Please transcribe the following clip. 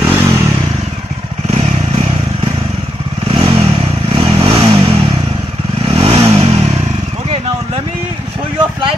Okay, now let me show you a fly.